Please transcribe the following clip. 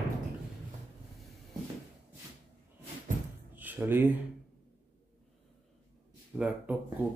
चलिए लैपटॉप को।